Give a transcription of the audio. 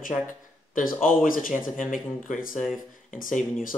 Cech, there's always a chance of him making a great save and saving you. So